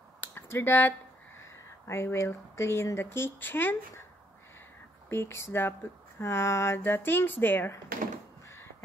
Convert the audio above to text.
After that, I will clean the kitchen, fix the things there.